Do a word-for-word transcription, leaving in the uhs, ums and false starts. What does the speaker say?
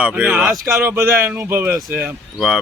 અને હાશકારો બધા અનુભવે છે એમ. વાહ.